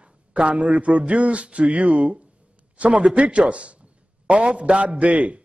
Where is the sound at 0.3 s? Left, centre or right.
Right.